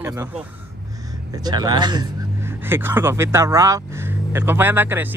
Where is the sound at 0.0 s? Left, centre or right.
Centre.